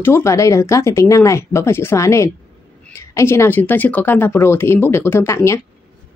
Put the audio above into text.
Chút và đây là các cái tính năng này, bấm vào chữ xóa nền. Anh chị nào chúng ta chưa có Canva Pro thì inbox để cô Thơm tặng nhé.